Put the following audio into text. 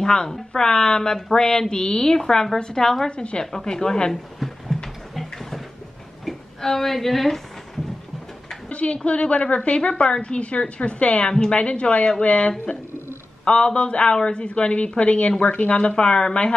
Hung. From Brandy from Versatile Horsemanship. Okay, go ahead. Oh my goodness. She included one of her favorite barn t-shirts for Sam. He might enjoy it with all those hours he's going to be putting in working on the farm. My